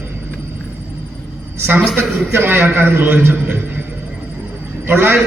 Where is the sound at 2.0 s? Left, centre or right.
Right.